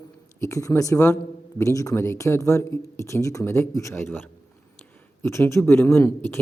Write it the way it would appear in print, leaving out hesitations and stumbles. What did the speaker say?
İki kümesi var. Birinci kümede 2 adet var. İkinci kümede 3 adet var. Üçüncü bölümün